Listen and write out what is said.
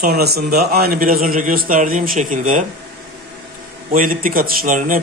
Sonrasında aynı biraz önce gösterdiğim şekilde bu eliptik atışların